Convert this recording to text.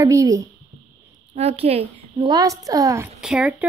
BB. Okay, the last character.